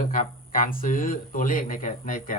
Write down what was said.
ครับ การซื้อตัวเลขในแก่